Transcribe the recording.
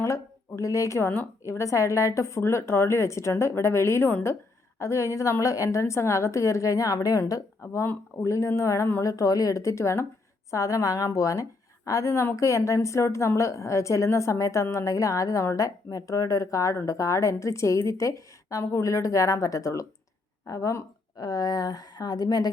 ഞങ്ങൾ ഉള്ളിലേക്ക് വന്നു. ഇവിടെ സൈഡിലായിട്ട് ഫുള്ള് ട്രോളി വെച്ചിട്ടുണ്ട്. ഇവിടെ വെളിയിലും ഉണ്ട്. അത് കഴിഞ്ഞിട്ട് നമ്മൾ എൻട്രൻസ് അങ്ങ് അകത്ത് കയറി കഴിഞ്ഞാൽ അവിടെയുണ്ട്. അപ്പം ഉള്ളിൽ നിന്ന് വേണം നമ്മൾ ട്രോളി എടുത്തിട്ട് വേണം സാധനം വാങ്ങാൻ പോകാൻ. ആദ്യം നമുക്ക് എൻട്രൻസിലോട്ട് നമ്മൾ ചെല്ലുന്ന സമയത്താണെന്നുണ്ടെങ്കിൽ ആദ്യം നമ്മളുടെ മെട്രോയുടെ ഒരു കാർഡുണ്ട്. കാർഡ് എൻട്രി ചെയ്തിട്ടേ നമുക്ക് ഉള്ളിലോട്ട് കയറാൻ പറ്റത്തുള്ളൂ. അപ്പം ആദ്യമേ എന്റെ.